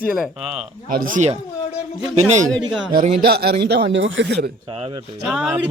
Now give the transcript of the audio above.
അല്ലേ? അടിച്ചിയാ. പിന്നെ ഇറങ്ങിട്ടാ വണ്ടി കയറി. ചാവി.